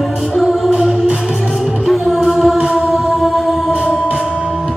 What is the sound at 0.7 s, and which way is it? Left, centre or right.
Music, right.